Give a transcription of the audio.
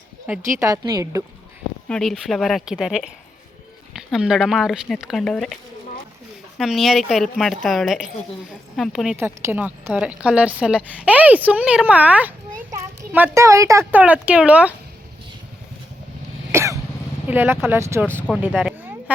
ಅಜ್ಜಿ ತಾತನೂ ಎಡ್ಡು. ನೋಡಿ, ಇಲ್ಲಿ ಫ್ಲವರ್ ಹಾಕಿದ್ದಾರೆ. ನಮ್ಮ ದೊಡ್ಡಮ್ಮ ಆರುಷ್ನ ಎತ್ಕೊಂಡವ್ರೆ. ನಮ್ಮ ನಿಯಾರಿಕ ಹೆಲ್ಪ್ ಮಾಡ್ತಾವಳೆ. ನಮ್ಮ ಪುನೀತ್ ಅದಕ್ಕೇನು ಹಾಕ್ತವ್ರೆ ಕಲರ್ಸ್ ಎಲ್ಲ. ಏಯ್, ಸುಮ್ಮನಿರ್ಮ, ಮತ್ತೆ ವೈಟ್ ಹಾಕ್ತಾವಳೆ ಅದಕ್ಕೆ ಇವಳು. ಇಲ್ಲೆಲ್ಲ ಕಲರ್ಸ್ ಜೋಡಿಸ್ಕೊಂಡಿದ್ದಾರೆ.